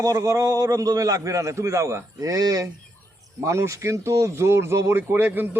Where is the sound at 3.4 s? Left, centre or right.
Right.